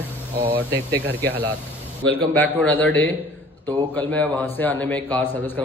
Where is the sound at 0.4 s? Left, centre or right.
Right.